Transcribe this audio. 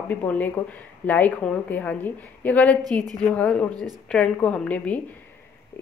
भी बोलने को लायक हों कि हाँ जी, ये गलत चीज़ थी जो है और इस ट्रेंड को हमने भी।